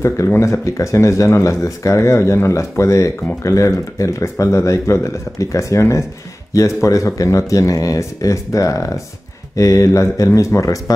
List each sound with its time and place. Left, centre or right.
0.3 s speech: left